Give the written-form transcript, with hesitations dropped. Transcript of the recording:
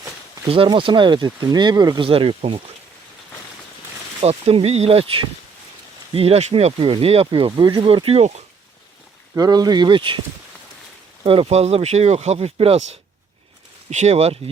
Kızarmasına hayret ettim. Niye böyle kızarıyor pamuk? Attım bir ilaç. Bir ilaç mı yapıyor? Niye yapıyor? Böcü börtü yok. Görüldüğü gibi hiç. Öyle fazla bir şey yok. Hafif biraz bir şey var.